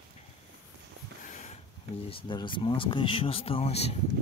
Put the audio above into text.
Здесь даже смазка еще осталась.